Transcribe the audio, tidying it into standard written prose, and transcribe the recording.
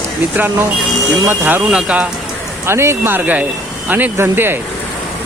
मित्रांनो, हिंमत हारू नका. अनेक मार्ग आहेत, अनेक धंदे आहेत.